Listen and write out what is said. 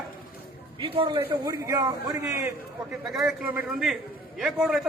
ఈ కోడలు అయితే ఊరికి ఒక దగ్గర కిలోమీటర్ ఉంది. ఏ కోడలు అయితే.